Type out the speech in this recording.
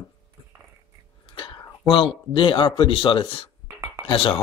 Well, they are pretty solid as a